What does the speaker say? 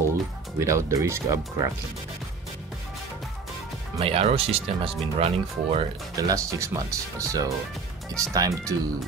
Without the risk of cracking. My RO system has been running for the last 6 months, so it's time to